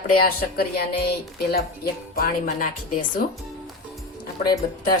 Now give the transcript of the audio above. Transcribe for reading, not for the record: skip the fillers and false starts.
આપણે આ શક્કરિયાને પેલા એક પાણીમાં નાખી દેશું. આપણે બધા.